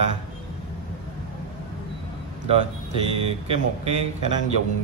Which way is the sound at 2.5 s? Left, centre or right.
Centre.